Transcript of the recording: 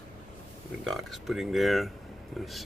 The dock is putting there. Let's see.